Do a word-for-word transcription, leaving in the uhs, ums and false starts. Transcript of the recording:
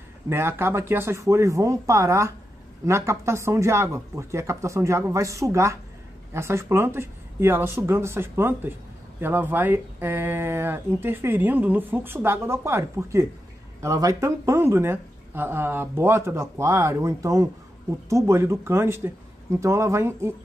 Né? Acaba que essas folhas vão parar na captação de água, porque a captação de água vai sugar essas plantas, e ela sugando essas plantas, ela vai é, interferindo no fluxo d'água do aquário, porque ela vai tampando, né, a, a bota do aquário, ou então o tubo ali do canister. Então ela vai